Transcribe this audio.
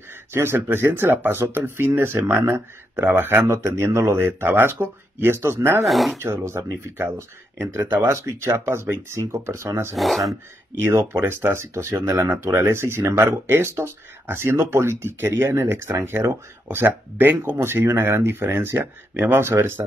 Señores, el presidente se la pasó todo el fin de semana trabajando, atendiendo lo de Tabasco, y estos nada han dicho de los damnificados. Entre Tabasco y Chiapas, 25 personas se nos han ido por esta situación de la naturaleza, y sin embargo, estos haciendo politiquería en el extranjero, o sea, ven como si hay una gran diferencia. Miren, vamos a ver esta.